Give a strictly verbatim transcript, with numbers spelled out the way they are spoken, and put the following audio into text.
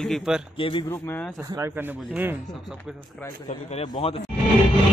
Keeper. के B group में subscribe करने बोलिए। सब सबको सब्सक्राइब करिए, बहुत।